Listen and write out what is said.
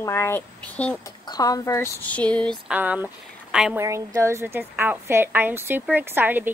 My pink Converse shoes. I'm wearing those with this outfit. I am super excited.